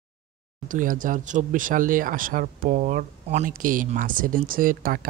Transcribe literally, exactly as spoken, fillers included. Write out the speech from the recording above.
দুই হাজার চব্বিশ সালে আসার পর অনেকেই মাসের টাকা।